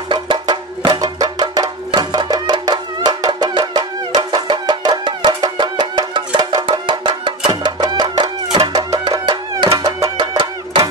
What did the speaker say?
(no speech)